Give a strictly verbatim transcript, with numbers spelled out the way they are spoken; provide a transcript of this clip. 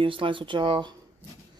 A slice with y'all.